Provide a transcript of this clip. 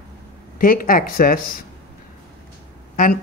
Take excess and